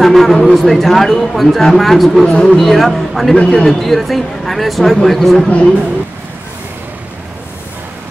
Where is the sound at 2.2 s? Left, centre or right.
Centre.